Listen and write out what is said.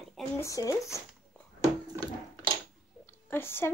And this is a 7.